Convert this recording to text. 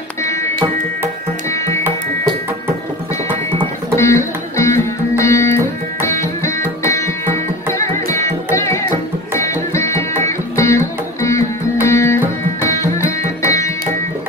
(no speech)